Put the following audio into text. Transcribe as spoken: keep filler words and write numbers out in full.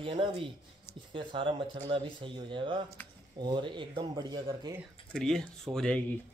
है ना अभी इसके सारा मच्छर ना अभी सही हो जाएगा और एकदम बढ़िया करके फिर ये सो जाएगी।